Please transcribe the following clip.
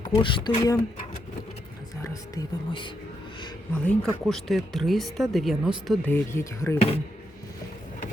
Коштує, зараз дивимось, маленька коштує 399 гривень.